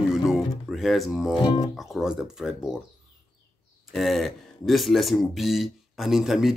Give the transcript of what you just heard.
You know, rehearse more across the fretboard. This lesson will be an intermediate.